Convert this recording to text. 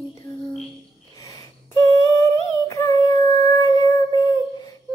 दो। तेरे ख्याल में।